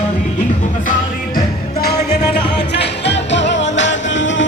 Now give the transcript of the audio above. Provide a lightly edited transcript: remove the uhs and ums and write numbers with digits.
ఇంకొకసారి పెద్దాయన రాజన్న పాలన.